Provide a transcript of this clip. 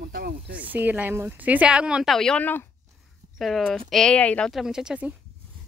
Montaban ustedes? Sí, sí se han montado, yo no. Pero ella y la otra muchacha sí.